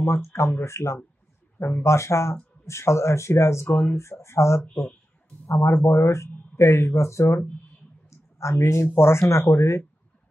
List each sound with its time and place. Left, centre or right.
0.0 s speech: left
8.1 s a sound: left
8.8 s speech: left